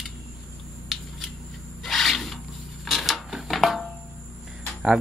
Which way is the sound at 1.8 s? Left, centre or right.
Centre.